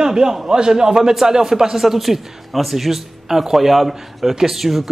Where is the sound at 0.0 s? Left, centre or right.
Right.